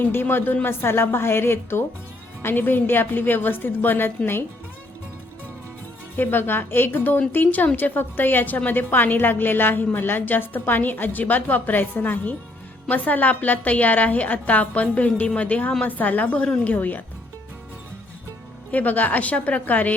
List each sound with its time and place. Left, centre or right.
0.1 s a woman's voice: left
6.1 s a woman's voice: left
18.7 s a woman's voice: left